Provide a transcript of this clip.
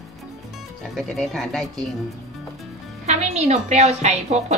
แล้วก็จะได้ทานได้จริง ถ้าไม่มีนมเปรี้ยวใช้พวกผ